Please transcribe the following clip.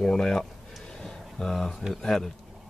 Worn out. It had a